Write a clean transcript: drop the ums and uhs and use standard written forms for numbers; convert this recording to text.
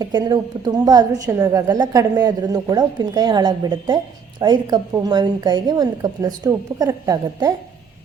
ಯಾಕೆಂದರೆ ಉಪ್ಪು ತುಂಬ ಆದರೂ ಚೆನ್ನಾಗಾಗಲ್ಲ, ಕಡಿಮೆ ಆದ್ರೂ ಕೂಡ ಉಪ್ಪಿನಕಾಯಿ ಹಾಳಾಗಿಬಿಡುತ್ತೆ. 5 ಕಪ್ಪು ಮಾವಿನಕಾಯಿಗೆ 1 ಕಪ್ನಷ್ಟು ಉಪ್ಪು ಕರೆಕ್ಟ್ ಆಗುತ್ತೆ.